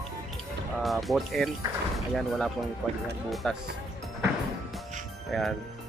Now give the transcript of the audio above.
Both end. Ayan, wala pong butas. Ayan.